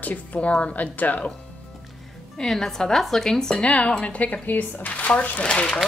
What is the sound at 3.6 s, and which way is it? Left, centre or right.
Speech, left.